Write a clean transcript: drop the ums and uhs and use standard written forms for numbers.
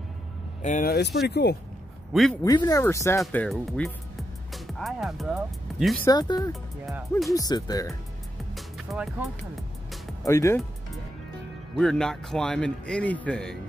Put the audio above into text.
And it's pretty cool. We've never sat there. I have though. You've sat there? Yeah. When did you sit there? For like homecoming. Oh, you did? Yeah. We're not climbing anything.